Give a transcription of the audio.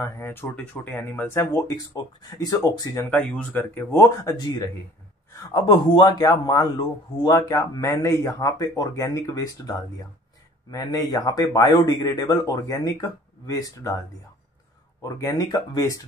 हैं, छोटे छोटे एनिमल्स हैं, वो इस ऑक्सीजन का यूज करके वो जी रहे हैं। अब हुआ क्या, मान लो हुआ क्या, मैंने यहाँ पे ऑर्गेनिक वेस्ट डाल दिया, मैंने यहाँ पे biodegradable organic waste डाल दिया, ऑर्गेनिक वेस्ट।